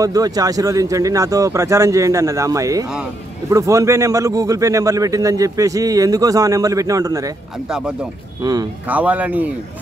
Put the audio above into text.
వద్దు, వచ్చి ఆశీర్వదించండి, నాతో ప్రచారం చేయండి అన్నది అమ్మాయి. ఇప్పుడు ఫోన్ పే నెంబర్లు, గూగుల్ పే నెంబర్లు పెట్టిందని చెప్పేసి ఎందుకోసం ఆ నెంబర్లు పెట్టినా అంటున్నారే? అంత అబద్ధం. కావాలని.